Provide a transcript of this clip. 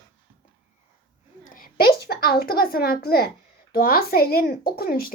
5 ve 6 basamaklı doğal sayıların okunuşları.